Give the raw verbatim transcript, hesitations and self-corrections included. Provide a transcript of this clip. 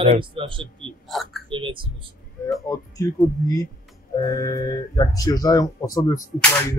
Od kilku dni, jak przyjeżdżają osoby z Ukrainy,